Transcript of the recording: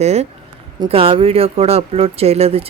ఇంకా ఆ వీడియో కూడా అప్లోడ్ చేయలేదు.